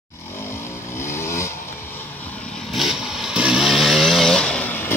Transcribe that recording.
(no speech)